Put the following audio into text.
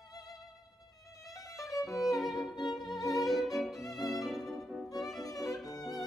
(no speech)